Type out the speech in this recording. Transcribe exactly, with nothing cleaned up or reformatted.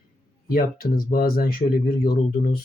yaptınız. Bazen şöyle bir yoruldunuz.